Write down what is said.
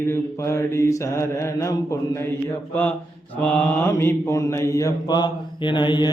திருப்படி சரணம் பொன்னையப்பா, சுவாமி பொன்னையப்பா, என்.